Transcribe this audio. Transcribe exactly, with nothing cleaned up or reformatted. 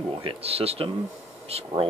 We'll hit System, scroll.